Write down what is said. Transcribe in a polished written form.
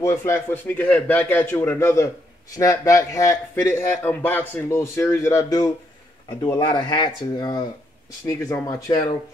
Boy Flatfoot Sneakerhead back at you with another snapback hat, fitted hat unboxing little series that I do. I do a lot of hats and sneakers on my channel.